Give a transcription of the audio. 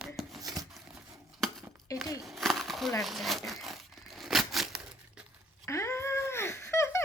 এটাই খোলার জায়গা।